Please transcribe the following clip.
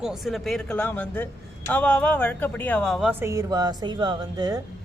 சில பேருக்கெல்லாம் வந்து அவ அவ வழக்கப்படி அவ அவ செய்வா வந்து.